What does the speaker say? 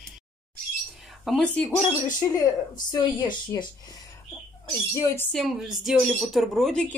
А мы с Егором решили, все, ешь, ешь. Сделать всем, сделали бутербродики.